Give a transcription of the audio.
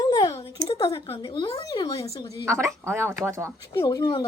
정도면 괜찮다고 생각하는데 5만 원이면 많이 안 쓴 거지. 아, 그래? 어, 야, 좋아, 좋아. 식비가 50만 원.